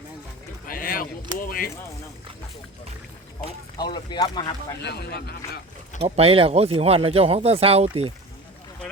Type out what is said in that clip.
ไปแล้วบัวไป เอารถปิกอัพมาหับกัน เขาไปแล้วเขาสิฮอดแล้วเจ้าของตาเศร้าติ